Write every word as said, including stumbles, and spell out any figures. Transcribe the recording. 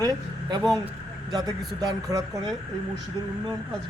এবং যাতে কিছু দান খরাত করে এই মসজিদের উন্নয়ন কাজ।